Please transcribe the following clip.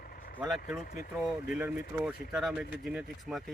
વાલા ખેડૂત મિત્રો, ડીલર મિત્રો, સીતારામ એગ્રી જીનેટિક્સમાંથી.